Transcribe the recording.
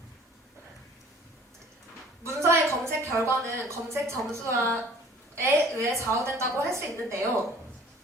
문서의 검색 결과는 검색 점수에 의해 좌우된다고 할 수 있는데요.